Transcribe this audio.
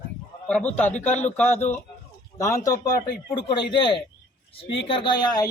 ప్రభుత్వ అధికారులు కాదు. దాంతోపాటు ఇప్పుడు కూడా ఇదే స్పీకర్గా.